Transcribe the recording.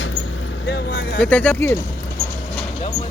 ते त्याच्या.